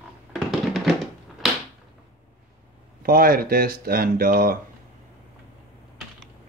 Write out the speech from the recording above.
Fire test and.